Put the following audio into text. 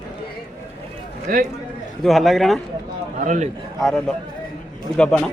ಇದು ಹಲ್ಲಾಗಿರಣ? ಆರಲ್ಲಿ. ಆರಲ್ಲು. ಇದು ಗಬ್ಬಣ?